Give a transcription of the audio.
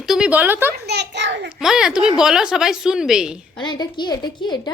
তুমি বলো তো ময়না, তুমি বলো, সবাই শুনবে। মানে এটা কি, এটা কি, এটা?